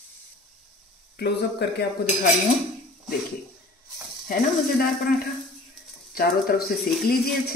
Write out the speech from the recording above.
Close up करके आपको दिखा रही हूँ, देखिए है ना मज़ेदार पराठा। चारों तरफ से सेक लीजिए अच्छे।